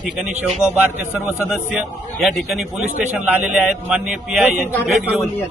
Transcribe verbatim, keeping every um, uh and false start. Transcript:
ठिकाणी शेवगाव बारचे सर्व सदस्य या ठिकाणी पोलीस स्टेशनला आलेले आहेत. माननीय पी I यांची भेट घेऊन.